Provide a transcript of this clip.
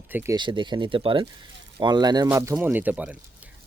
থেকে এসে দেখে নিতে পারেন, অনলাইনের মাধ্যমেও নিতে পারেন।